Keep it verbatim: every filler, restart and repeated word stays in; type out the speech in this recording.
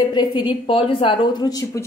Preferir, pode usar outro tipo de